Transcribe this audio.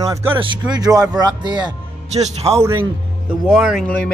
I've got a screwdriver up there just holding the wiring loom.